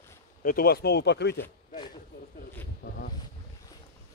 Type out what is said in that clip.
Это у вас новое покрытие? Да, я сейчас расскажу. Ага.